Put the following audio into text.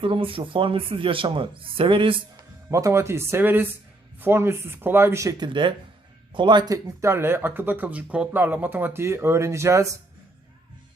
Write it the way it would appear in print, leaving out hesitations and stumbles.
Durumumuz şu: formülsüz yaşamı severiz, matematiği severiz. Formülsüz kolay bir şekilde, kolay tekniklerle, akılda kalıcı kodlarla matematiği öğreneceğiz.